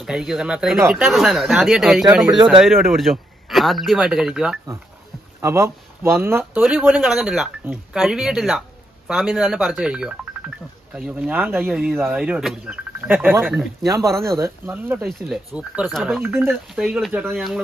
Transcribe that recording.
കഴിക്കുക, കാരണം അത്ര ഇത് കിട്ടാത്ത സാധനം. ഇത് ആദ്യമായിട്ട് കഴിക്കുകയാണ്. ചേട്ടൻ പിടിച്ചോ, ധൈര്യമായിട്ട് പിടിച്ചോ. ആദ്യമായിട്ട് കഴിക്കുക. അപ്പം വന്ന തൊലി പോലും കളഞ്ഞിട്ടില്ല, കഴുകിയിട്ടില്ല, ഫാമിൽ നിന്ന് തന്നെ പറിച്ച് കഴിക്കുക. കയ്യൊക്കെ ഞാൻ കൈ കഴുകിയതാ, ധൈര്യമായിട്ട് പിടിച്ചോ. അപ്പം ഞാൻ പറഞ്ഞത് നല്ല ടേസ്റ്റ് ഇല്ലേ? സൂപ്പർ സാധനം. അപ്പൊ ഇതിന്റെ തൈകൾ ചേട്ടാ ഞങ്ങൾ.